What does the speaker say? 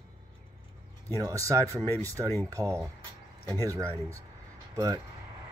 You know, aside from maybe studying Paul and his writings, but